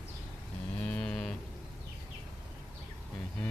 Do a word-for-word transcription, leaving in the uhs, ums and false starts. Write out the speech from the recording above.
Ừ. Ừ.